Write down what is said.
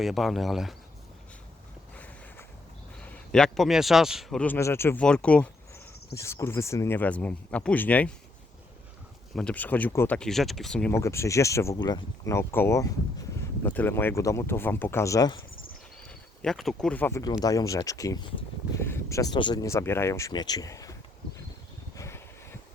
Pojebany, ale jak pomieszasz różne rzeczy w worku, to się skurwysyny nie wezmą. A później będę przychodził koło takiej rzeczki, w sumie mogę przejść jeszcze w ogóle naokoło, na tyle mojego domu, to wam pokażę, jak to kurwa wyglądają rzeczki. Przez to, że nie zabierają śmieci.